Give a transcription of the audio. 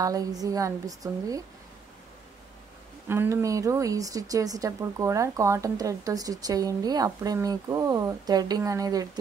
చాలా ఈజీగా అనిపిస్తుంది. ముందు మీరు ఈ స్టిచ్ చేసేటప్పుడు కూడా కాటన్ థ్రెడ్తో స్టిచ్ చేయండి, అప్పుడే మీకు థ్రెడ్డింగ్ అనేది.